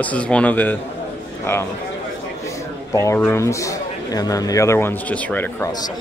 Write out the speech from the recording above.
This is one of the ballrooms, and then the other one's just right across the